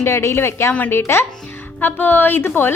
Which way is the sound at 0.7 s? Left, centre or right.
Left.